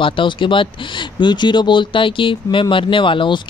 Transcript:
आता है। उसके बाद म्यूचिरो बोलता है कि मैं मरने वाला हूँ।